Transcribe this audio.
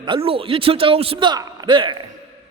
날로 일취월장하고 있습니다. 네.